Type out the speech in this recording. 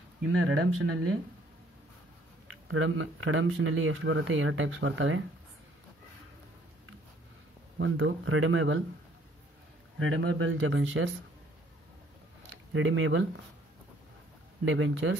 ಇನ್ನು ರೆಡಮ್ಷನಲ್ಲಿ ಎಷ್ಟು ಬರುತ್ತೆ? ಎರಡು ಟೈಪ್ಸ್ ಬರ್ತವೆ. ಒಂದು redeemable debentures.